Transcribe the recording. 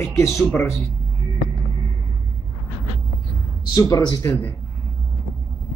Es que es súper resistente. Súper resistente.